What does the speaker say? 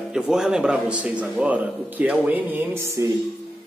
Eu vou relembrar vocês agora o que é o MMC.